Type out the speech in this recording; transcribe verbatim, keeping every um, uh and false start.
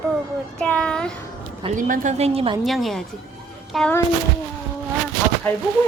보자. 달리만 선생님 안녕 해야지. 나와요. 아, 잘 보고.